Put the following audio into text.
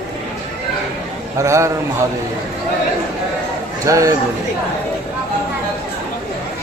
Har Har Mahadev, Jai Bhole.